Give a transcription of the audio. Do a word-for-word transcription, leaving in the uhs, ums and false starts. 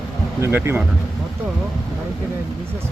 కొంచెం గట్టిగా మాట్లాడండి. మొత్తం ninety nine pieces.